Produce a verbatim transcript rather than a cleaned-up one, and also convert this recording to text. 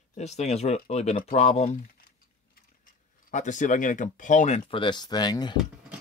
This thing has really been a problem. I have to see if I can get a component for this thing.